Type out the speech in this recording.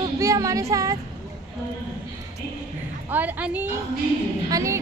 भी हमारे साथ और अनी।